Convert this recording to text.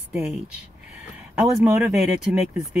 Stage. I was motivated to make this